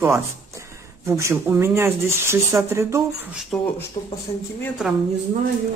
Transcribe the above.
Класс. В общем, у меня здесь 60 рядов, что по сантиметрам, не знаю.